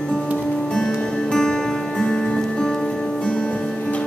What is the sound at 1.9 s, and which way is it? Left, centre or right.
Music, centre.